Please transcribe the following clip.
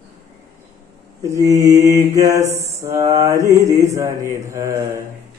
രി ഗ സ രി രി സ നി ധ.